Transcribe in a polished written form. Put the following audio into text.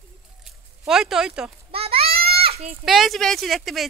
ওই তো, ওই তো। বাবা! পেয়েছি, পেয়েছি, দেখতে পেয়েছি।